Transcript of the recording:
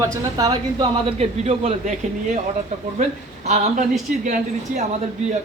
পাচ্ছেন না, তারা কিন্তু আমাদেরকে ভিডিও কলে দেখে নিয়ে অর্ডারটা করবেন। আর আমরা নিশ্চিত গ্যারান্টি দিচ্ছি আমাদের।